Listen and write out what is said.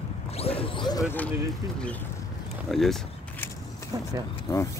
Ah, yes. Ah.